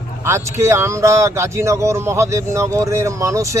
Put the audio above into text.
আজকে আমরা গাজীনগর মহাদেবনগরের মানুষের।